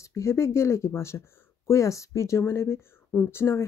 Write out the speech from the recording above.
Spî hebe gelekî baş e. Ku ya spî cem we nebe hûn çi navê.